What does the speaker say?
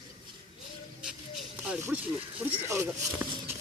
அப்படி பிடிச்சிக்கணும், பிடிச்சிட்டு அவ்வளோதான்.